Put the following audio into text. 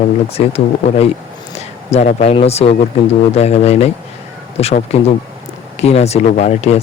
লাগছে। তো ওরাই যারা পাইল হচ্ছে ওগুলো কিন্তু দেখা যায় নাই। তো সব কিন্তু কিনা ছিল, ভাড়াটিয়া।